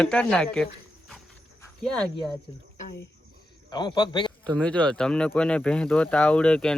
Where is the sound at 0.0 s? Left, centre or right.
Centre.